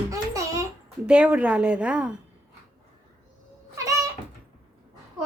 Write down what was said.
అంటే దేవుడు రాలేదా? అదే.